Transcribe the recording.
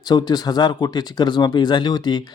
34,000 कोटीची कर्जमाफी झाली होती.